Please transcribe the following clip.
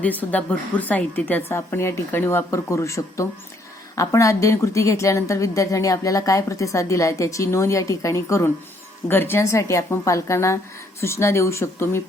सुद्धा भरपूर साहित्य, त्याचा आपण या ठिकाणी वापर करू शकतो. आपण अध्ययन कृती घेतल्यानंतर विद्यार्थ्यांनी आपल्याला काय प्रतिसाद दिला त्याची नोंद या ठिकाणी करून घरच्यांसाठी आपण पालकांना सूचना देऊ शकतो. मी.